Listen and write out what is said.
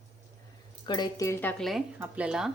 कढईत तेल टाकलं आहे आपल्याला.